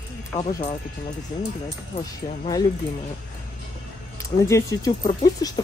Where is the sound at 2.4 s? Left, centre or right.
Centre.